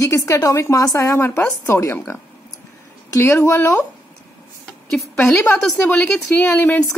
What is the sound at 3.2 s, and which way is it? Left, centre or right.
Speech, left.